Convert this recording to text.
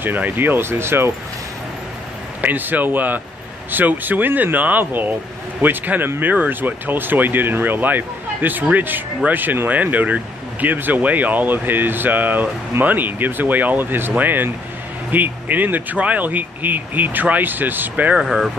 Ideals. And so in the novel, which kind of mirrors what Tolstoy did in real life, this rich Russian landowner gives away all of his money, gives away all of his land. And in the trial, he tries to spare her.